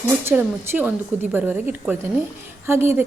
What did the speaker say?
ಮುಚ್ಚಳ ಮುಚ್ಚಿ ಒಂದು ಕುದಿ ಬರುವವರೆಗೆ ಇಟ್ಕೊಳ್ತೇನೆ. ಹಾಗೆ ಇದಕ್ಕೆ.